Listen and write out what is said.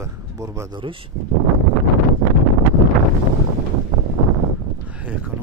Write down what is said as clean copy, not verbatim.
Борбадориш.